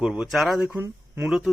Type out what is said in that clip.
করব। চারা দেখুন মূলত।